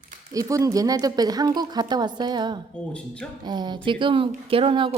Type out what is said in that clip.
이분 옛날에도 한국 갔다 왔어요. 오, 진짜? 예, 지금 결혼하고.